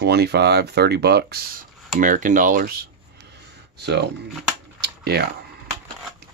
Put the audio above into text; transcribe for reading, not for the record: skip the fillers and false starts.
25, 30 bucks, American dollars. So, yeah.